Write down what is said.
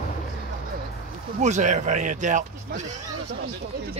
Was there ever any doubt?